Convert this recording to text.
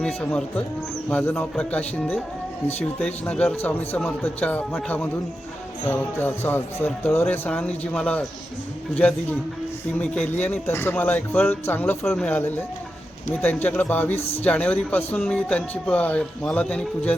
स्वामी समर्थ. माझं नाव प्रकाश शिंदे. मी शिवतेज नगर स्वामी समर्थच्या मठामधून सर तळोरे सरांनी जी मला पूजा दिली ती मी केली आणि त्याचं मला एक फळ, चांगलं फळ मिळालेलं आहे. मी त्यांच्याकडे 22 जानेवारीपासून मी त्यांची मला त्यांनी पूजा.